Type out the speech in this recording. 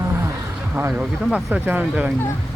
아, 여기도 마사지 하는 데가 있네.